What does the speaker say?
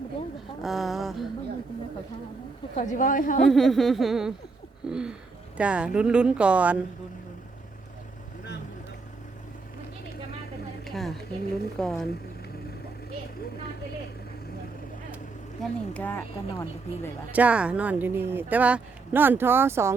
เออ เขาจะว่าให้เฮา จ้าลุ้นๆก่อน ค่ะลุ้นๆก่อน ย่านิงก็นอนอยู่พี่เลยวะ จ้านอนอยู่นี่แต่ว่านอนท้อสอง